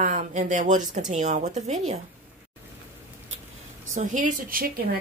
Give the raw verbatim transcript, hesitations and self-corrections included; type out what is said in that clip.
Um, and then we'll just continue on with the video. So here's the chicken I